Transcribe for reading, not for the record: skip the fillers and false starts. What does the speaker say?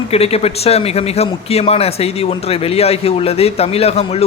கிடைக்கப்பெற்ற மிக மிக முக்கியமான செய்தி ஒன்று வெளியாகியுள்ளது. தமிழகம்.